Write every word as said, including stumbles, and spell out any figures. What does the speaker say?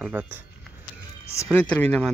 Albatta. Sprinter minaman.